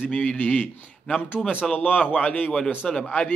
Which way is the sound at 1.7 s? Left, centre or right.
Left.